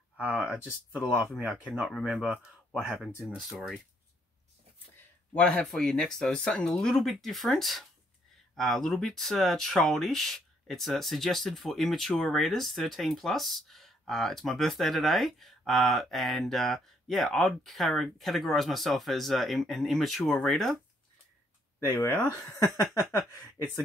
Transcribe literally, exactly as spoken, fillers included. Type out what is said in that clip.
Uh, I just, for the life of me, I cannot remember what happens in the story. What I have for you next, though, is something a little bit different, uh, a little bit uh, childish. It's uh, suggested for immature readers, thirteen plus. Uh, it's my birthday today, uh, and uh, yeah, I'd categorize myself as uh, an immature reader. There we are. It's the